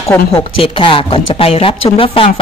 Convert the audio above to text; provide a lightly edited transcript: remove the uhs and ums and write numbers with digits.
คม 67 ค่ะ ก่อนจะไปรับชมรับฟัง